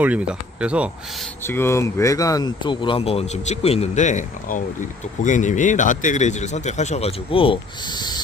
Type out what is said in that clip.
어울립니다. 그래서 지금 외관 쪽으로 한번 지금 찍고 있는데, 우리 또 고객님이 라떼 그레이지를 선택하셔가지고.